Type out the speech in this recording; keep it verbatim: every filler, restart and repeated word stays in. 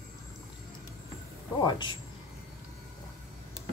Ficou ótimo.